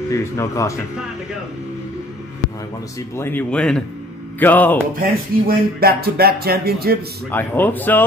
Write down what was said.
Please, no caution. Time to go. I want to see Blaney win. Go! Will Penske win back-to-back championships? I hope so.